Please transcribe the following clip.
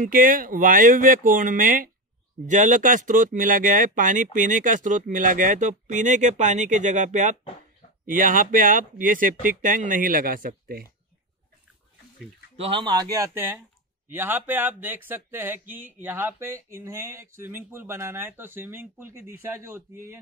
के वायव्य कोण में जल का स्रोत मिला गया है, पानी पीने का स्रोत मिला गया है, तो पीने के पानी के जगह पे आप यहाँ पे आप ये सेप्टिक टैंक नहीं लगा सकते। तो हम आगे आते हैं। यहाँ पे आप देख सकते हैं कि यहाँ पे इन्हें एक स्विमिंग पूल बनाना है, तो स्विमिंग पूल की दिशा जो होती है ये।